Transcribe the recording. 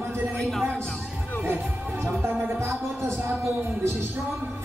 Ng 8 rounds. Eh, samtang magpaabot ta sa atong desisyon.